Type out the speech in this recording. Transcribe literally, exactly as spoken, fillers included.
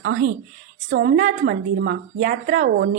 અહીં સોમનાથ મંદિરમાં યાત્રાઓની.